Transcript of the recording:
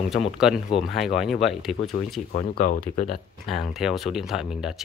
Cho một cân gồm hai gói như vậy thì cô chú anh chị có nhu cầu thì cứ đặt hàng theo số điện thoại mình đặt.